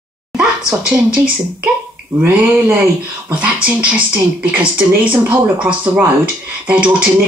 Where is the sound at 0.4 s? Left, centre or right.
Centre.